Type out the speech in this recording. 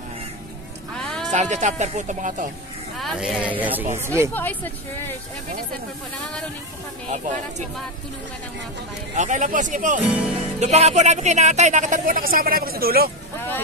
Sardia chapter po ito mga to. Ayan, sige, sige. Kami po ay sa church. Every December po, nangangaroling po kami Apo. para po matulungan ang mga kabayan. Okay lang po, sige po. Doon pa nga po namin kinatay, nakita po na kasama namin sa dulo.